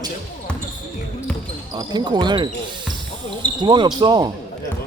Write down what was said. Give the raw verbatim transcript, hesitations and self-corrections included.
아, 핑크 오늘 구멍이 없어.